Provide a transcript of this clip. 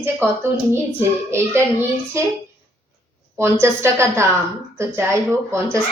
যে কত নিয়েছে, এইটা নিয়েছে 50 টাকা দাম। তো যাই হোক, 50।